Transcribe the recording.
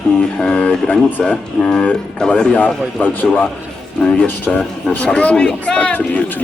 Granice, kawaleria walczyła jeszcze szarżując, tak? Czyli